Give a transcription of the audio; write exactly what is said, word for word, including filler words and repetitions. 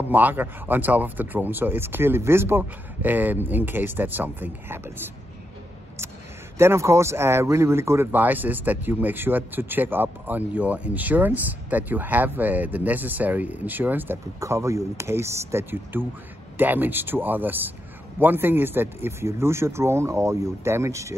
Marker on top of the drone, so it's clearly visible um, in case that something happens. Then, of course, uh, really, really good advice is that you make sure to check up on your insurance, that you have uh, the necessary insurance that will cover you in case that you do damage to others. One thing is that if you lose your drone or you damage.